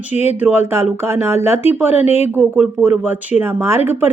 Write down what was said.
જે ધ્રોલ તાલુકાના લતીપર અને ગોકુળપુર વચ્ચેના માર્ગ પર.